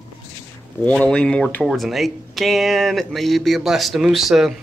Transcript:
Want to lean more towards an Acan. It may be a Blastomussa.